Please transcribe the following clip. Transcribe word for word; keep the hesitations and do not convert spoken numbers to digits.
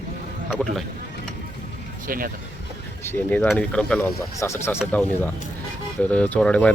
हा कुठला आहे? शेण्याचा. शेनेचा आणि विक्रम पहलवानचा, सासष्ट सासष्ट दावणीचा. तर चोराडे.